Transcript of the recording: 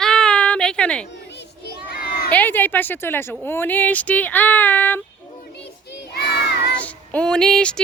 আম। এইখানে এই যে এই পাশে চলে আসো। 19টি আম, 19টি।